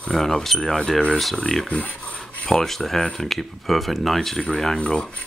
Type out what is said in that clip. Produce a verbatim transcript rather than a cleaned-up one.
And obviously the idea is that you can polish the head and keep a perfect ninety degree angle.